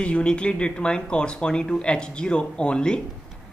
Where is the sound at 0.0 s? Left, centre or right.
Left.